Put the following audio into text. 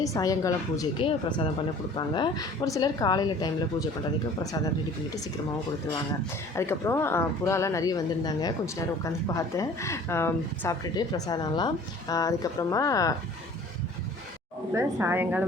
சாயங்காலம் பூஜைக்கு பிரசாதம் பண்ண கொடுப்பாங்க. ஒரு சிலர் காலையில் டைமில் பூஜை பண்ணுறதுக்கு பிரசாதம் ரெடி பண்ணிவிட்டு சீக்கிரமாகவும் கொடுத்துருவாங்க. அதுக்கப்புறம் புறாலாம் நிறைய வந்திருந்தாங்க. கொஞ்ச நேரம் உட்காந்து பார்த்தேன். சாப்பிட்டுட்டு பிரசாதம்லாம். அதுக்கப்புறமா இப்போ சாயங்காலம்.